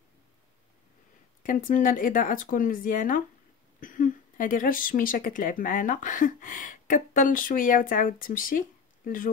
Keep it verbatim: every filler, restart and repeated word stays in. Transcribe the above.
كنتمنى الإضاءة تكون مزيانه. هذه غير الشميشه كتلعب معنا، كتطل شوية وتعاود تمشي. الجو.